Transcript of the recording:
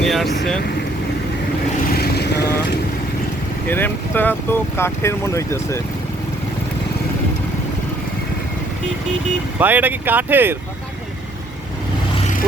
নিয়ে আসছেন। ফ্রেমটা তো কাঠের মনে হইতেছে। ভাই, এটা কি কাঠের?